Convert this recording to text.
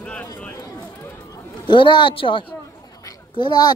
Good eye, Choy. Good eye.